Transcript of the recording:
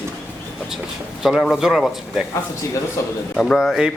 আচ্ছা আচ্ছা, চলো আমরা জোড়ার বাচ্চাটি দেখ। আচ্ছা ঠিক আছে, চলো যাই। আমরা এই।